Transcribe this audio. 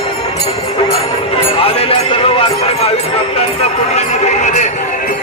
आलेल्या सर्व वारकरी भाविक भक्तांचा पुण्यनगरीमध्ये.